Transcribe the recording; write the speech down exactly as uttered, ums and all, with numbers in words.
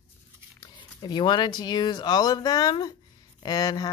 If you wanted to use all of them and have